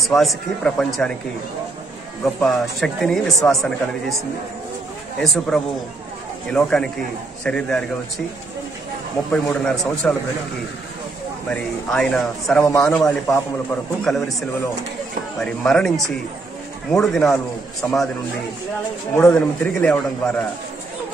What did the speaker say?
విశ్వాసికి ప్రపంచానికి గొప్ప శక్తిని, విశ్వాసాన్ని కలుగజేసింది. యేసు ప్రభు ఈ లోకానికి శరీరధారిగా వచ్చి 33.5 సంవత్సరాలు బ్రతికి మరి ఆయన సర్వ మానవాళి పాపముల కొరకు కలువరి సిలువలో మరి మరణించి 3 దినాలు సమాధి నుండి మూడో దినం తిరిగి లేవడం ద్వారా.